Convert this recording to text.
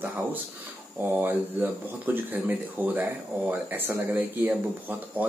The house और बहुत कुछ घर में हो रहा है और ऐसा लग रहा है कि अब बहुत और।